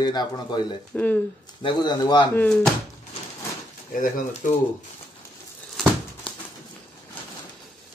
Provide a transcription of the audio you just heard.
ଆପଣ କହିଲେ। ଦେଖୁଛନ୍ତି, 1, ଏ ଦେଖନ୍ତୁ, 2।